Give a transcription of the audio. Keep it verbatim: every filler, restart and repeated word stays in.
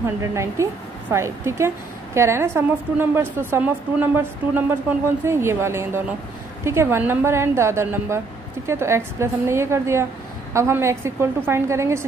Hundred ninety five. ठीक है, कह रहे हैं ना sum of two numbers, तो sum of two numbers, two numbers कौन कौन से हैं, ये वाले हैं दोनों। ठीक है, one number and the other number. ठीक है, तो एक्स प्लस हमने ये कर दिया। अब हम x equal to find करेंगे।